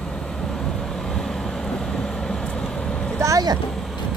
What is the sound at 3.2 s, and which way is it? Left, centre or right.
Vehicle, right.